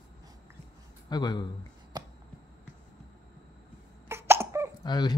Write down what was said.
아이고 아이고. 아이고.